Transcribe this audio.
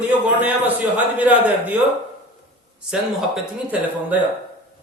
Diyor, kornaya basıyor. Hadi birader diyor. Sen muhabbetini telefonda yap.